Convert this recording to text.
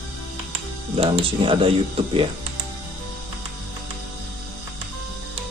Dan di sini ada YouTube ya.